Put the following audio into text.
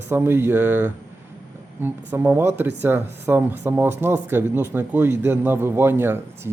Сама матриця, сама оснастка, відносно якої йде навивання.